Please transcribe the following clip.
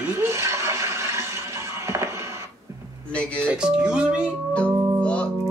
Nigga. Excuse me? The fuck?